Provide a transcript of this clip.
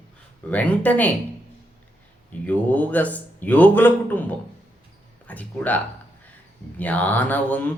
వెంటనే యోగుల కుటుంబం, అది కూడా జ్ఞానవంతుల.